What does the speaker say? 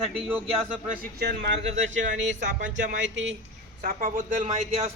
साठी योग्य असं प्रशिक्षण, मार्गदर्शन आणि सापांच्या माहिती, सापाबद्दल माहिती.